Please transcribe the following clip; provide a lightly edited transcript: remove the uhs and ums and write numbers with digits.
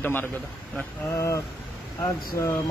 मार्ग. आज.